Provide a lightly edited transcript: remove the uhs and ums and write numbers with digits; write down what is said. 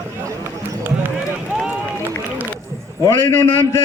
હોળીનું નામ છે.